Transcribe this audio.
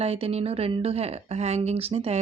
అయితే నేను రెండు హ్యాంగింగ్స్ని తయారు.